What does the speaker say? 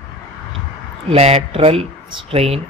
Lateral strain.